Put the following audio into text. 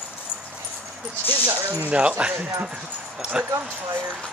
She's not really No. interested right now. She's like, I'm tired.